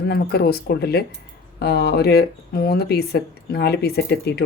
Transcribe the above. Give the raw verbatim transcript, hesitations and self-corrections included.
നമുക്ക് റോസ് ഗോൾഡിൽ ഒരു മൂന്ന് പീസ്, നാല് പീസറ്റ് എത്തിയിട്ടുള്ളൂ.